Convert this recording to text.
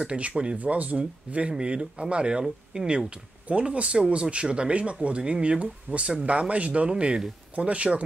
Tem disponível azul, vermelho, amarelo e neutro. Quando você usa o tiro da mesma cor do inimigo, você dá mais dano nele. Quando atira com